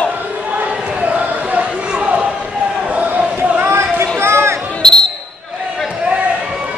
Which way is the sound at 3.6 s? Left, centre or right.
Right.